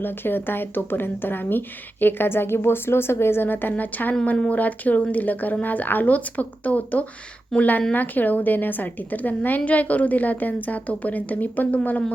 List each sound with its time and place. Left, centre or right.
0.0 s a woman's voice: left